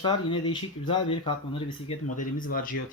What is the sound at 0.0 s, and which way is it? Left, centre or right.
Speech, centre.